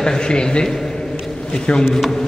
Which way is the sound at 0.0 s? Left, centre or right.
Centre.